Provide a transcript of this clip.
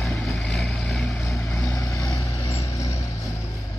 (no speech)